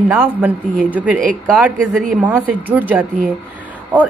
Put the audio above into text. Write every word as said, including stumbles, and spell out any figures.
नाफ बनती है, जो फिर एक कार्ड के ज़रिए माँ से जुड़ जाती है और।